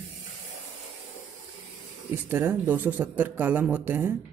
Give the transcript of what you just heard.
इस तरह 270 कॉलम होते हैं।